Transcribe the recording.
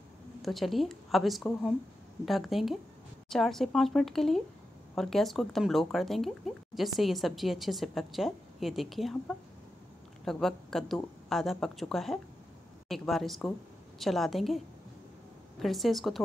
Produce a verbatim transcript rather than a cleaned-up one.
तो चलिए अब इसको हम ढक देंगे चार से पाँच मिनट के लिए और गैस को एकदम लो कर देंगे, जिससे ये सब्जी अच्छे से पक जाए। ये देखिए यहाँ पर लगभग कद्दू आधा पक चुका है। एक बार इसको चला देंगे, फिर से इसको थोड़ा।